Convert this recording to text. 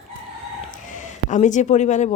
আমি যে পরিবারে।